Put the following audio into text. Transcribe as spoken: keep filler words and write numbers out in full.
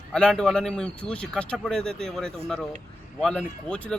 అలాంటి వాళ్ళని మేము చూసి కష్టపడేదైతే ఎవరైతే ఉన్నారో వాళ్ళని కోచ్లు.